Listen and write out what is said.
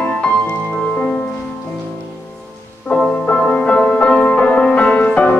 (no speech)